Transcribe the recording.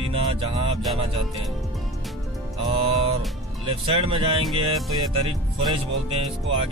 Medina, जहां आप जाना चाहते हैं। और लेफ्ट साइड में जाएंगे तो ये तरीक खुरैश बोलते हैं इसको। आगे।